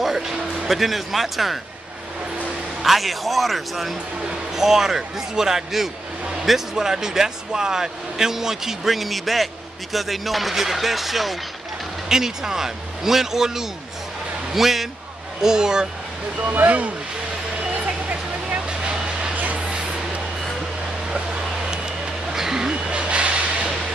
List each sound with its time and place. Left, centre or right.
0.0 s music: centre
0.7 s speech: centre
2.8 s speech: centre
15.4 s speech: centre
16.6 s speech: right
18.7 s vehicle: right
19.3 s vehicle: right
22.3 s vehicle: centre
22.8 s vehicle: right